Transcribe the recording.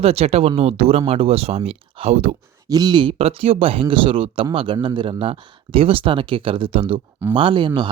ಚಟವನ್ನು ದೂರ ಮಾಡುವ ಸ್ವಾಮಿ. ಹೌದು, ಇಲ್ಲಿ ಪ್ರತಿಯೊಬ್ಬ ಹೆಂಗಸರು ತಮ್ಮ ಗಂಡಂದಿರನ್ನ ದೇವಸ್ಥಾನಕ್ಕೆ ಕರೆದು ತಂದು ಮಾಲೆಯನ್ನು.